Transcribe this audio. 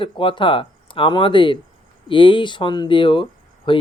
কথা আমাদের এই সন্দেহ।